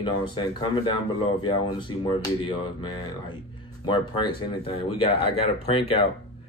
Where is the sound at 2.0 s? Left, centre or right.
Centre.